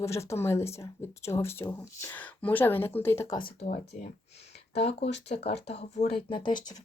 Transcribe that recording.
Ви вже втомилися від цього всього. Може виникнути і така ситуація. Також ця карта говорить на те, що ви